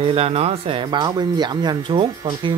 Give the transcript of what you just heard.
Thì là nó sẽ báo pin giảm dần xuống. Còn khi